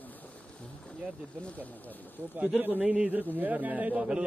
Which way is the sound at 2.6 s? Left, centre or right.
Right.